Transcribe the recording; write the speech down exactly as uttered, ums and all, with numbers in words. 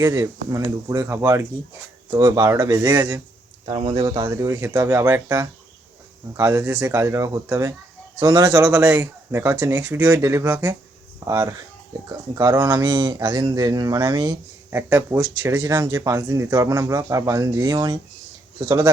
ঠিক আছে, মানে দুপুরে খাবো আর কি। তো বারোটা বেজে গেছে, তার মধ্যে এবার তাড়াতাড়ি করে খেতে হবে, আবার একটা কাজ আছে, সে কাজটা আবার করতে হবে। সো বন্ধুরা চলো তাহলে দেখা হচ্ছে next video daily ব্লগে। আর কারণ আমি এতদিন মানে আমি একটা পোস্ট ছেড়েছিলাম যে পাঁচ দিন দিতে পারবো না ব্লগ, আর পাঁচ দিন দিইও নি। তো চলো।